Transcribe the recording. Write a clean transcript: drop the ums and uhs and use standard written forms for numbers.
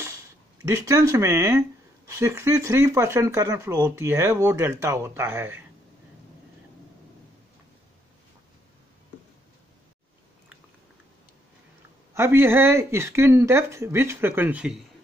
Distance में 63% current flow होती है वो डेल्टा होता है। अब यह है skin depth with frequency.